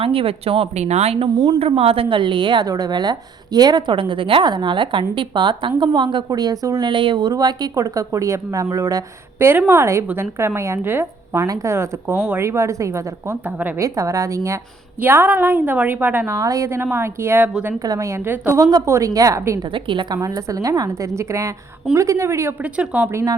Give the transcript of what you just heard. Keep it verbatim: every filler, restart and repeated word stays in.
வாங்கி வச்சோம் அப்படின்னா இன்னும் மூன்று மாதங்கள்லேயே அதோட விலை ஏற தொடங்குதுங்க. அதனால் கண்டிப்பாக தங்கம் வாங்கக்கூடிய சூழ்நிலையை உருவாக்கி கொடுக்கக்கூடிய நம்மளோட பெருமாளை புதன்கிழமை அன்று வணங்குறதுக்கும் வழிபாடு செய்வதற்கும் தவறவே தவறாதீங்க. யாரெல்லாம் இந்த வழிபாடை நாளைய தினமாகிய புதன்கிழமை அன்று துவங்க போறீங்க அப்படின்றத கீழே கமெண்ட்ல சொல்லுங்கள், நான் தெரிஞ்சுக்கிறேன். உங்களுக்கு இந்த வீடியோ பிடிச்சிருக்கோம் அப்படின்னு நான்.